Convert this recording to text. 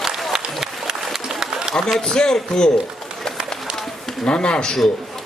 А на церкву, на нашу.